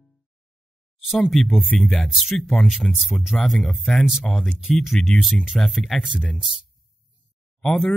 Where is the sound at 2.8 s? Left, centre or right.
Centre.